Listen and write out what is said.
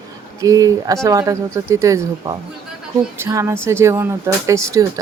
की असं वाटत होतं तिथे झोपावं. खूप छान असं जेवण होतं, टेस्टी होतं.